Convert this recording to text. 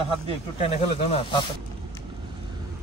হাত দিয়ে একটু টেনে ফেলে দাও না তাড়াতাড়ি।